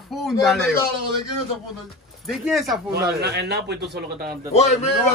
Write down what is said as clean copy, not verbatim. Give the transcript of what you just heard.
Funda, Leo? ¿De quién es esa funda? ¿De quién es esa funda, Leo? El Napo y tú solo que están. Oye, mira.